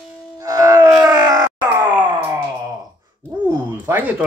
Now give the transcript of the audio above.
Uuu, fajnie to.